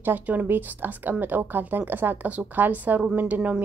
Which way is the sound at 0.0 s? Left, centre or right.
Right.